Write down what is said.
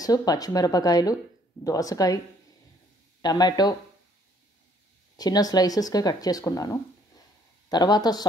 పచ్చిమిరపకాయలు, దోసకాయ, టమాటో చిన్న స్లైసెస్గా కట్ చేసుకున్నాను. తర్వాత.